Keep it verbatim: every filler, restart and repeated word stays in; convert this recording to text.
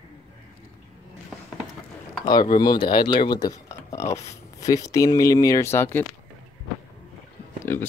I'll remove the idler with the uh, fifteen millimeter socket. You can